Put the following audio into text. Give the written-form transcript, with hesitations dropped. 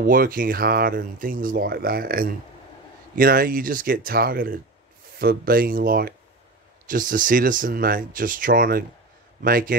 Working hard and things like that. And, you know, you just get targeted for being like just a citizen, mate, just trying to make